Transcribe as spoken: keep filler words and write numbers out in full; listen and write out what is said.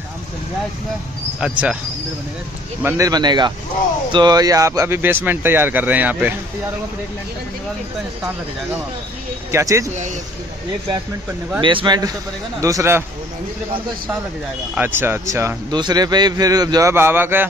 काम चल रहा है इसमें। अच्छा, मंदिर बनेगा। मंदिर बनेगा। तो ये आप अभी बेसमेंट तैयार कर रहे हैं यहाँ पे। तैयार होगा, फिर एक लेंटर पड़ने वाला उनका स्थान रख जाएगा वहाँ पर। क्या चीज? एक बेसमेंट पड़ने बाद बेसमेंट पड़ेगा ना, दूसरा दूसरे पर उनका स्थान रख जाएगा। अच्छा अच्छा, दूसरे पे ही फिर जो है बाबा का।